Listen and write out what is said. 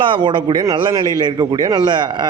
ஓடக்கூடிய நல்ல நிலையில் இருக்கக்கூடிய நல்ல.